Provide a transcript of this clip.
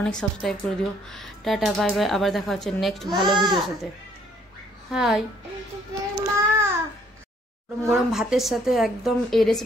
অনেক সাবস্ক্রাইব করে দিও। Tata, bye bye, আবার দেখা হচ্ছে নেক্সট ভালো ভিডিওর সাথে। হাই। গরম গরম ভাতের সাথে একদম এই রেসিপি।